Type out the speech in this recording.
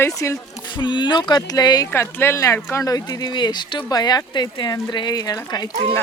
ಇಲ್ಲಿ ಫುಲ್ಲು ಕತ್ಲೆ, ಈ ಕತ್ಲೆಯಲ್ಲಿ ನಡ್ಕೊಂಡು ಹೋಯ್ತಿದೀವಿ. ಎಷ್ಟು ಭಯ ಆಗ್ತೈತೆ ಅಂದರೆ ಹೇಳಕ್ಕಾಯ್ತಿಲ್ಲ.